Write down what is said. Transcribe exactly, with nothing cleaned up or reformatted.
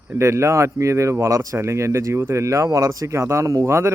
എന്റെ എല്ലാ ആത്മീയതയുടെ വളർച്ച, അല്ലെങ്കിൽ എന്റെ ജീവിതത്തിലെ എല്ലാ വളർച്ചയ്ക്കും അതാണ് മുഖാന്തരം.